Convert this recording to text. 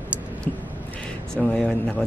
So ngayon, ako.